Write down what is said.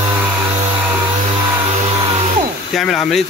تعمل عملية.